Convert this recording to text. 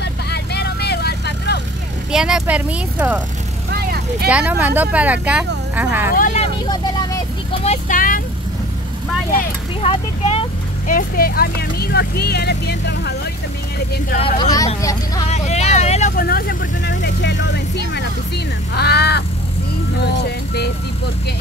Al mero mero, al patrón. Tiene permiso. Vaya, ya nos mandó para acá. Ajá. Hola, amigos de la Besti, ¿cómo están? Vaya, fíjate que a mi amigo aquí, él es bien trabajador y también él es bien trabajador. Ajá, sí, así nos han contado. A él lo conocen porque una vez le eché el lodo encima en la piscina. Ah, sí, no, Besti, ¿por qué?